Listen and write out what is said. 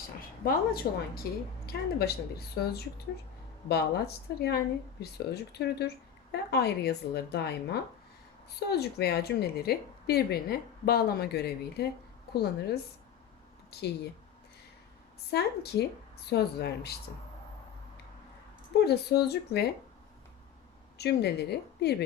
Bağlaç olan ki kendi başına bir sözcüktür. Bağlaçtır, yani bir sözcük türüdür ve ayrı yazılır daima. Sözcük veya cümleleri birbirine bağlama göreviyle kullanırız ki'yi. Sen ki söz vermiştin. Burada sözcük ve cümleleri birbirine